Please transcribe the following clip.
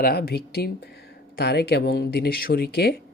Victim Tarique এবং দিনেশ্বরীকে।